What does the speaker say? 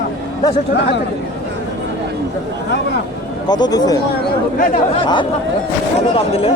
কত দিছে? হ্যাঁ, কত দাম দিলে?